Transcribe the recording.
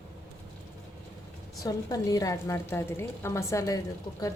ಸ್ವಲ್ಪ ನೀರು ಆ್ಯಡ್ ಮಾಡ್ತಾಯಿದ್ದೀನಿ. ಆ ಮಸಾಲೆ ಕುಕ್ಕರ್.